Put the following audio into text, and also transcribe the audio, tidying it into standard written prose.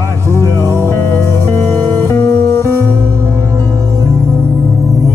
Myself.